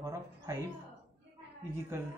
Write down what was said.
Power of 5 is equal.